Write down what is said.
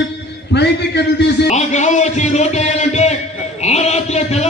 Train టికెట్లు తీసి ఆ గ్రామం వచ్చి రోడ్డు వేయాలంటే ఆ రాత్రి.